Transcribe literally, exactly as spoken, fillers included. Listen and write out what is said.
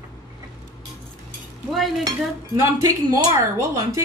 Why like that? No, I'm taking more. Wallah, I'm taking.